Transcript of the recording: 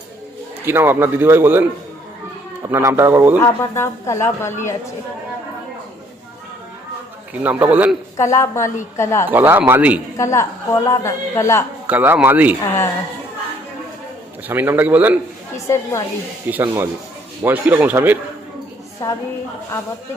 কি নাম আপনার দিদিভাই বললেন? আপনার নামটা একবার বলুন। আমার নাম কালা মালি আছে। কি নামটা বললেন? কালা মালি, কলা। কলা মালি। কলা, কলা না, কলা। কলা মালি। হ্যাঁ। স্বামীর নামটা কি বললেন? কিষেন মালি। কিষান মালি। বয়স কিরকম স্বামীর? স্বামী আমার থেকে।